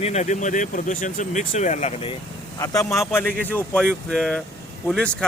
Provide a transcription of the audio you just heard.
नदीमध्ये प्रदूषणचं मिक्स व्हायला लागले. आता महापालिकेचे उपायुक्त, पोलीस.